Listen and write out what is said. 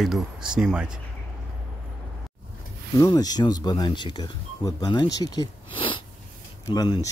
Иду снимать. Ну, начнем с бананчиков. Вот бананчики. Бананчики.